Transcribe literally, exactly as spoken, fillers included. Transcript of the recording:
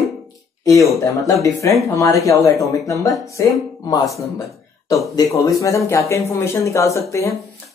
ए होता है, मतलब डिफरेंट हमारा क्या होगा, atomic number, same mass number. तो देखो अब इसमें से हम क्या क्या इंफॉर्मेशन निकाल सकते हैं।